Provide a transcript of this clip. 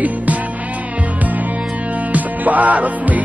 A part of me.